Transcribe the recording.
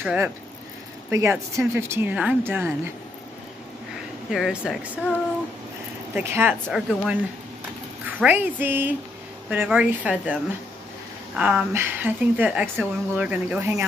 Trip. But yeah, it's 10:15 and I'm done. There is XO. The cats are going crazy, but I've already fed them. I think that XO and Will are going to go hang out.